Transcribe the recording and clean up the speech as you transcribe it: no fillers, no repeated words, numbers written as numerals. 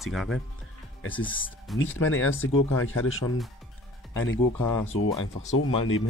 Zigarre. Es ist nicht meine erste Gurkha, ich hatte schon eine Gurkha so einfach so mal nebenher.